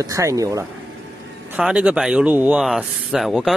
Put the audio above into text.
太牛了！他这个柏油路，哇塞！我刚。